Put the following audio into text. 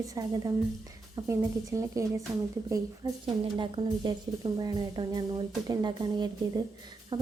സ്വാഗതം. അപ്പോൾ ഇന്ന് കിച്ചണിൽ കയറിയ സമയത്ത് ബ്രേക്ക്ഫാസ്റ്റ് എന്തുണ്ടാക്കുമെന്ന് വിചാരിച്ചിരിക്കുമ്പോഴാണ് കേട്ടോ ഞാൻ നൂൽപുട്ട് ഉണ്ടാക്കാമെന്ന് കരുതിയത്. അപ്പോൾ